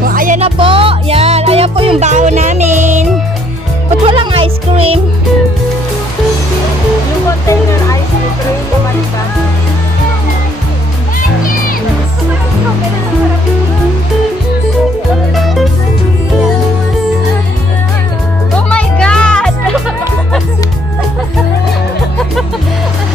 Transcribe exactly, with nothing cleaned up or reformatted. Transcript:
Ayan na po. Yan. Ayan po yung baon namin. Ba't walang ice cream? Yung container ice cream, pero yung laman ba? Oh my God!